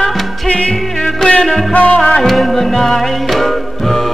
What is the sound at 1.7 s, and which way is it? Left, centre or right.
Music, left.